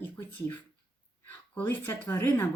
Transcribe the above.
І котів. Колись ця тварина.